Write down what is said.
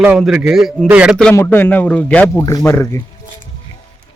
வந்திருக்கு. இந்த இடத்துல மட்டும் என்ன ஒரு கேப் விட்டுருக்க மாதிரி இருக்கு.